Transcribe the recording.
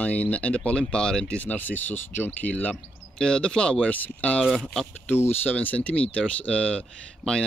And the pollen parent is Narcissus jonquilla. The flowers are up to 7 centimeters. Mine